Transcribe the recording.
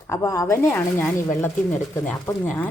അപ്പോൾ അവനെയാണ് ഞാൻ ഈ വെള്ളത്തിൽ നിന്ന് എടുക്കുന്നത്. അപ്പം ഞാൻ